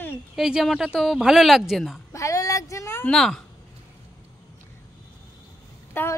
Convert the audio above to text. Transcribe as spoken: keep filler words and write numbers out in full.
এই জামাটা তো ভালো লাগছে না। ভালো লাগছে না? না। তাহলে।